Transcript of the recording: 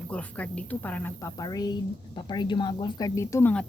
Golf cart dito, parang nagpa-parade. Paparade yung mga golf cart dito, mga